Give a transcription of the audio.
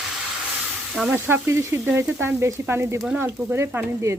আমার সব কিছু সিদ্ধ হয়েছে, তাই আমি বেশি পানি দিব না, অল্প করে পানি দিয়ে।